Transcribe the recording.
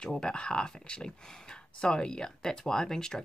Or about half actually. So yeah, that's why I've been struggling.